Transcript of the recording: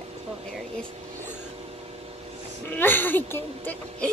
Hilarious. I can't do.